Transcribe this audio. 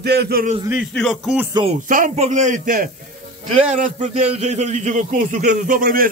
Različnih okusov, samo poglejte, tle razpredelnice iz različnih okusov, ker so dobro.